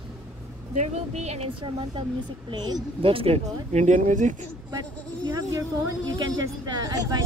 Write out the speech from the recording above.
There will be an instrumental music played on the That's great. boat. Indian music. But if you have your phone, you can just advise.